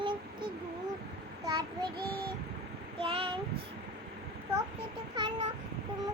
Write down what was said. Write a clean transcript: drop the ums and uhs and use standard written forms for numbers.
একটি দুধ, Cadbury, Cannes সব কিছু খানা। তুমি।